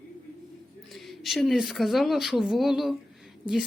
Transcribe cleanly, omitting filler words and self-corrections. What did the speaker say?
Ще не сказала, що воло.